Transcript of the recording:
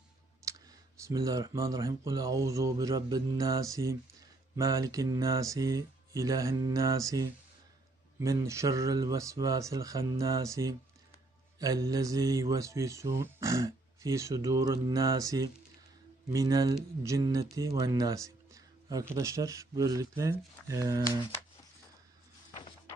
Bismillahirrahmanirrahim. Kul a'uzu bi rabbin nasi, malikin nasi, ilahin nasi, min şerril vesvasil hannasi, ellezî yuvesvisu fi sudurun nasi, minel cinneti ve nasi. Arkadaşlar, böylelikle.